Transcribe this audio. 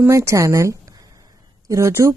My channel. ఈరోజు